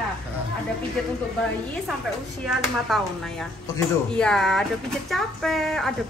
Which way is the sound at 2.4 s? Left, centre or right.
Centre.